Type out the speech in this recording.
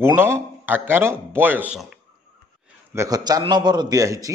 ଗୁଣ, ଆକାର, ବୟସ। ଦେଖ, 4 ନମ୍ବର ଦିଆହେଇଛି।